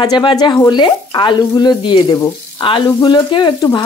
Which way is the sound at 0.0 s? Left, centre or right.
Left.